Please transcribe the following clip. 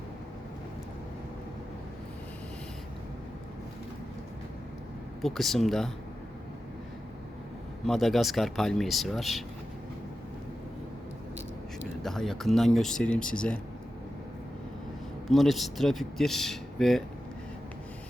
Bu kısımda Madagaskar palmiyesi var. Şöyle daha yakından göstereyim size. Bunlar hepsi tropiktir ve